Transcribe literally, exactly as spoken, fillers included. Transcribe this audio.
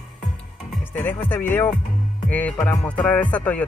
Este, dejo este video eh, para mostrar esta Toyota.